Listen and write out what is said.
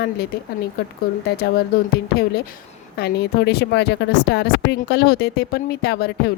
आणले ते आणि कट करून त्याच्यावर 2-3 ठेवले आणि थोडेसे माझ्याकडं स्टार स्प्रिंकल होते, ते पण मी त्यावर ठेवले.